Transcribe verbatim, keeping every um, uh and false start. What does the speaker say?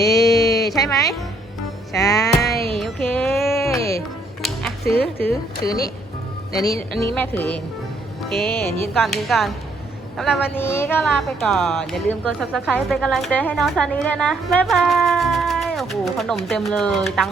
เอใช่ไหม ใช่ โอเค อ่ะ ถือ ถือ ถือนี่ เดี๋ยวนี้ อันนี้แม่ถือเอง โอเค ยืนก่อน ยืนก่อนสำหรับวันนี้ก็ลาไปก่อน อย่าลืมกด subscribe เป็นกำลังใจให้น้องซานีด้วยนะ บ๊ายบาย โอ้โห ขนมเต็มเลยตัง